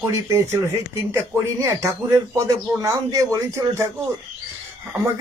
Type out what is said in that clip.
কড়ি পেয়েছিল, সেই তিনটা কড়ি নিয়ে ঠাকুরের পদে প্রণাম দিয়ে বলেছিল, ঠাকুর আমাকে।